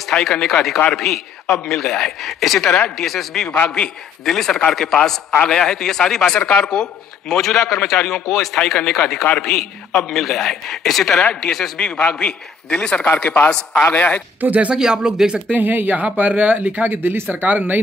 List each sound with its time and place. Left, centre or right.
0.1 s a man's voice: centre
3.4 s speech: left
4.2 s a man's voice: centre
8.3 s speech: centre
8.5 s a man's voice: centre
11.8 s a man's voice: centre
14.4 s speech: right
14.7 s speech: centre
15.5 s speech: right